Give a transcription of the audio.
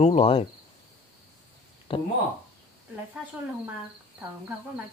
Rub los.